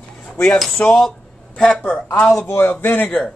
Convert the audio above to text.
We have salt, pepper, olive oil, vinegar.